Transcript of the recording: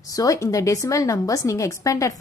So இந்த decimal numbers நீங்கள் expanded.